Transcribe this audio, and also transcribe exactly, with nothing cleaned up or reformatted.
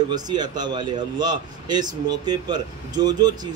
वसी अता वाले अल्लाह, इस मौके पर जो जो चीज़।